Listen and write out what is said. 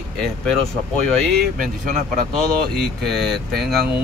Espero su apoyo ahí. Bendiciones para todos y que tengan un